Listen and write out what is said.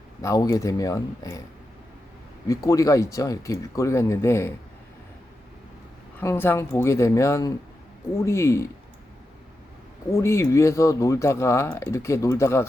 나오게 되면 윗꼬리가 있죠. 이렇게 윗꼬리가 있는데 항상 보게 되면 꼬리 위에서 놀다가 이렇게 놀다가.